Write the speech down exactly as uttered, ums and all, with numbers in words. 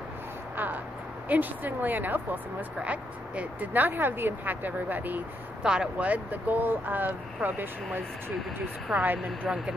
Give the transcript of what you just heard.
Uh, interestingly enough, Wilson was correct. It did not have the impact everybody thought it would. The goal of Prohibition was to reduce crime and drunkenness.